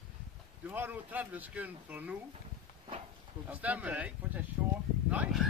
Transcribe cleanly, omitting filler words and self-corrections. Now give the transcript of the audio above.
Du har nå 30 sekunder fra nå på å bestemme deg. Får ikke jeg sjå? Nei.